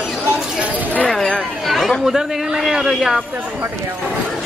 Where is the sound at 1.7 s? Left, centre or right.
Centre.